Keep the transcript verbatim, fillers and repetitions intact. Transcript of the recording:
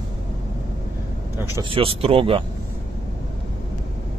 Так что все строго.